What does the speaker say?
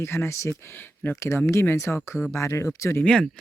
하나씩 이렇게 넘기면서 그 말을 읊조리면.